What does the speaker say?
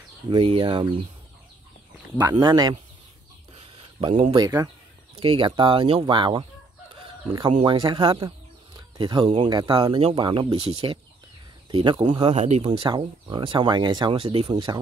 Vì bận á anh em, bận công việc á, cái gà tơ nhốt vào á, mình không quan sát hết á, thì thường con gà tơ nó nhốt vào nó bị xì xét, thì nó cũng có thể đi phân xấu. Sau vài ngày sau nó sẽ đi phân xấu.